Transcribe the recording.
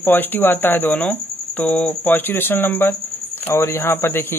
Positive आता है दोनों तो positive rational number, और यहाँ पर देखिए।